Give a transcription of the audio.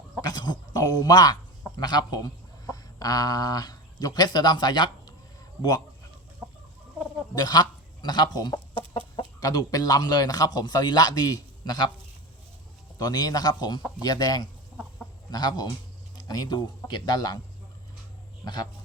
กระดูกโตมากนะครับผม หยกเพชรเสือดำสายยักษ์ บวก เดอะฮักนะครับผม กระดูกเป็นลำเลยนะครับผมสรีระดีนะครับ ตัวนี้นะครับผมเยียแดง นะครับผมอันนี้ดูเกล็ดด้านหลัง นะครับ